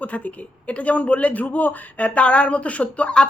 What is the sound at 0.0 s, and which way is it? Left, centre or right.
A man's voice, left.